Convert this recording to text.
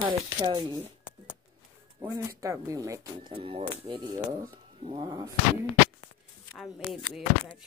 How to tell you. We're gonna start be making some more videos more often. I made videos.